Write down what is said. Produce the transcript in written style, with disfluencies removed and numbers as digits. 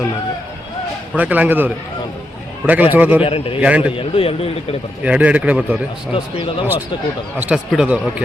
ನೋಡ್ರಿ, ಹುಡಕ್ಕೆಲ್ಲ ಹಂಗದವ್ರಿ? ಹುಡಕ್ಕೆಲ್ಲ ಚಲೋ ಅದಾವ್ರಿ? ಗ್ಯಾರಂಟಿ. ಎರಡು ಎರಡು ಎರಡು ಕಡೆ ಬರ್ತವೆ. ಎರಡು ಎರಡು ಕಡೆ ಬರ್ತಾವ್ರಿ. ಅಷ್ಟ ಸ್ಪೀಡ್ ಅದಾವ, ಅಷ್ಟ ಕೂಟ ಅದಾವ. ಅಷ್ಟ ಸ್ಪೀಡ್ ಅದಾವ, ಓಕೆ.